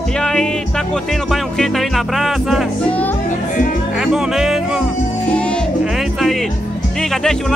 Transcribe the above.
E aí, tá curtindo o banho quente aí na praça? É bom mesmo? É isso aí. Diga, deixa o